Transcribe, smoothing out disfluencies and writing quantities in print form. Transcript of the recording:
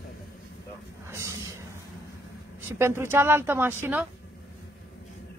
Da. Și pentru cealaltă mașină?